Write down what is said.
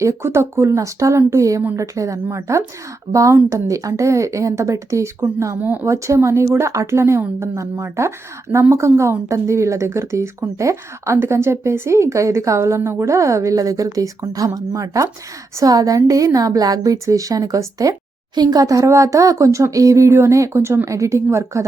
ఎక్కువ తక్కువలు నష్టాలంటూ ఏమి ఉండట్లేదు అనమాట. బాగుంటుంది. అంటే ఎంత పెట్టి తీసుకుంటున్నామో వచ్చే మనీ కూడా అట్లనే ఉంటుందన్నమాట. నమ్మకంగా ఉంటుంది వీళ్ళ దగ్గర తీసుకుంటే. అందుకని చెప్పేసి ఇంకా ఏది కావాలన్నా కూడా వీళ్ళ దగ్గర తీసుకుంటాం అనమాట. సో అదండి నా బ్లాక్ బీడ్స్ విషయానికి వస్తే. ఇంకా తర్వాత కొంచెం ఈ వీడియోనే కొంచెం ఎడిటింగ్ వర్క్.